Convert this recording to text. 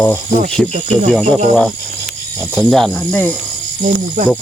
ดูคลิปเด้อพี่น้องเด้อ เพราะว่าสัญญาณ อันนี้ในหมู่บ้าน รบ